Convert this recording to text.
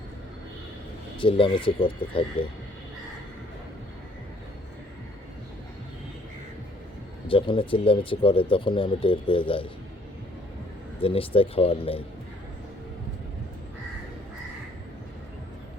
চিল্লামিচি করতে থাকবে। যখনই চিল্লামিচি করে তখনই আমি টের পেয়ে যাই যে নিশ্চয় খাবার নেই।